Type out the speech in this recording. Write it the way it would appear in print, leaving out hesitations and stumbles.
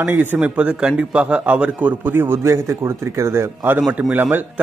இசையமைப்பது கண்டிப்பாக அவருக்கு ஒரு புதிய உத்வேகத்தை கொடுத்திருக்கிறது. அது மட்டுமில்லாமல்.